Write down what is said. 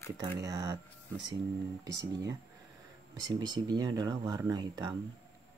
Kita lihat mesin PCB-nya. Mesin PCB-nya adalah warna hitam.